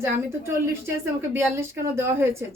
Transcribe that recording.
যে আমি তো 40 চেয়েছি, আমাকে 42 কেন দেওয়া হয়েছে?